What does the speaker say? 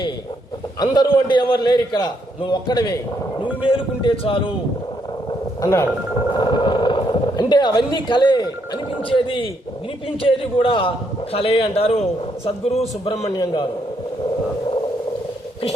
అందరూ అంటే ఎవరు లేరు ఇక్కడ, నువ్వు ఒక్కడవే, నువ్వు మేలుకుంటే చాలు అన్నాడు. అంటే అవన్నీ కలే, అనిపించేది వినిపించేది కూడా కలే అంటారు సద్గురు సుబ్రహ్మణ్యం గారు.